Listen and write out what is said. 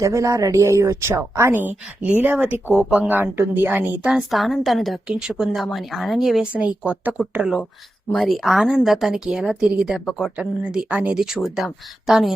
వెధవలా ready అయ్యి వచ్చావు అని లీలావతి కోపంగా అంటుంది అని తన స్థానం తను దక్కించుకుందామని అనన్య వేసిన ఈ కొత్త కుట్రలో మరి ఆనంద తనకి ఎలా తిరిగి దెబ్బ కొట్టనున్నది అనేది చూద్దాం. తాను.